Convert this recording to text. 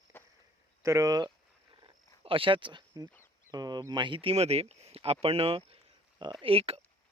तर अशाच माहितीमध्ये आपण एक.